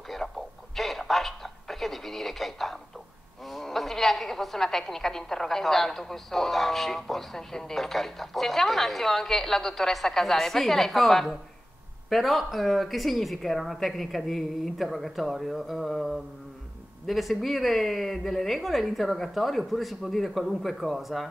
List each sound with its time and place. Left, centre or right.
0.2 s radio: left
0.7 s radio: centre
3.4 s a woman's voice: centre